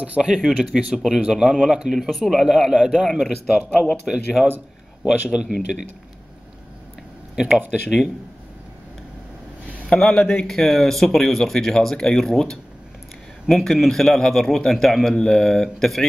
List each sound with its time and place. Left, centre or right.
0.0 s speech: centre
0.4 s a man's voice: centre
7.3 s speech: centre
9.8 s a man's voice: centre